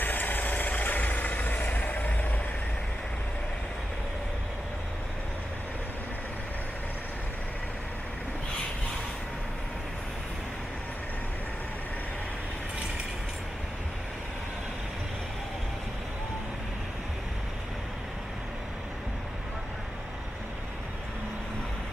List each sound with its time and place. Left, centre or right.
0.0 s vehicle: left